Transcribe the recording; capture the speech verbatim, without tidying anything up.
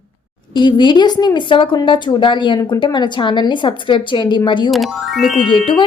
ఈ వీడియోస్ని మిస్ అవ్వకుండా చూడాలి అనుకుంటే మన ఛానల్ని సబ్స్క్రైబ్ చేయండి. మరియు మీకు ఎటువంటి